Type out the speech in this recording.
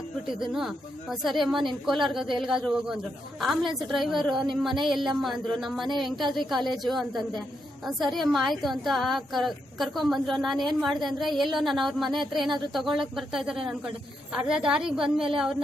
ಹಾಕ್ಬಿಟ್ಟಿದ್ದನು. ಸರಿ ಅಮ್ಮ, ನೀನು ಕೋಲಾರ್ಗಾದ್ರೂ ಎಲ್ಲಿಗಾದ್ರೂ ಹೋಗು ಅಂದ್ರು. ಆಂಬುಲೆನ್ಸ್ ಡ್ರೈವರು ನಿಮ್ಮ ಮನೆ ಎಲ್ಲಮ್ಮ ಅಂದ್ರು. ನಮ್ಮ ಮನೆ ವೆಂಕಟಾದ್ರಿ ಕಾಲೇಜು ಅಂತಂದೆ. ಸರಿ ಅಮ್ಮ ಆಯ್ತು ಅಂತ ಕರ್ಕೊಂಬಂದ್ರು. ನಾನು ಏನ್ ಮಾಡಿದೆ ಅಂದ್ರೆ, ಎಲ್ಲೋ ನಾನು ಅವ್ರ ಮನೆ ಹತ್ರ ಏನಾದ್ರು ತಗೊಳಕ್ ಬರ್ತಾ ಇದಾರೆ ಅನ್ಕೊಂಡೆ. ಅರ್ಧ ದಾರಿಗೆ ಬಂದ್ಮೇಲೆ ಅವ್ರನ್ನ.